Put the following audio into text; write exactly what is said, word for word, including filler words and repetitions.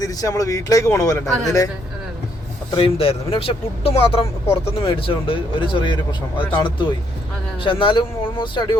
തിരിച്ച് നമ്മൾ വീട്ടിലേക്ക് പോണ പോലെ ഉണ്ടായിരുന്നു അല്ലേ? അതെ, അതെ, അതെ. അത്രയും ഇതായിരുന്നു. പിന്നെ പക്ഷെ ഫുഡ് മാത്രം പുറത്തുനിന്ന് മേടിച്ചതുകൊണ്ട് ഒരു ചെറിയൊരു പ്രശ്നം, അത് തണുത്തു പോയി. അതെ. പക്ഷെ എന്നാലും ഓൾമോസ്റ്റ് അടിപൊളി.